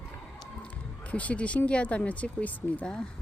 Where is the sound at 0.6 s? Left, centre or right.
Centre.